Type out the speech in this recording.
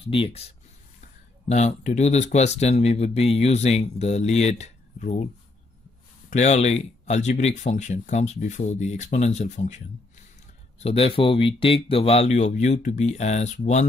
Dx. Now, to do this question, we would be using the Liete rule. Clearly, algebraic function comes before the exponential function. So therefore, we take the value of u to be as 1